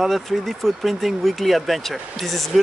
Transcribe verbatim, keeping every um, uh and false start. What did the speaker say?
Another three D food printing weekly adventure. This is